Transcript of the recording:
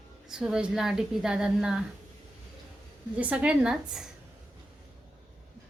सूरजला, DP दादांना, म्हणजे सगळ्यांनाच.